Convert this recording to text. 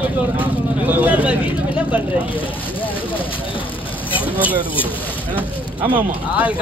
ஆமா ஆமா.